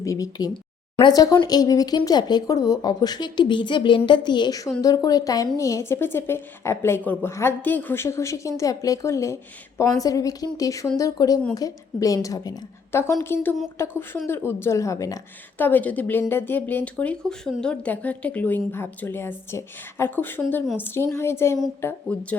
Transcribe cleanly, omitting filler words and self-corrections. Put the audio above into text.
বিবি cream. আমরা যখন এই বিবি ক্রিমটি অ্যাপ্লাই করব, অবশ্যই একটি ভিজে ব্লেন্ডার দিয়ে সুন্দর করে টাইম নিয়ে চেপে চেপে অ্যাপ্লাই করব। হাত দিয়ে ঘষে ঘষে কিন্তু অ্যাপ্লাই করলে পন্ডসের বিবি ক্রিমটি সুন্দর করে মুখে ব্লেন্ড হবে না, তখন কিন্তু মুখটা খুব সুন্দর উজ্জ্বল হবে না। তবে যদি ব্লেন্ডার দিয়ে ব্লেন্ড করি, খুব সুন্দর দেখো একটা গ্লোয়িং ভাব চলে আসছে আর খুব সুন্দর মসৃণ হয়ে যায় মুখটা, উজ্জ্বল।